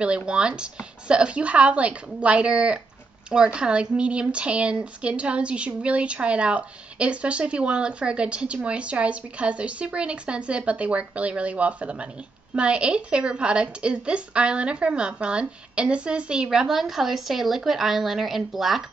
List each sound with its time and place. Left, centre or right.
0.3 s speech: right
16.4 s speech: centre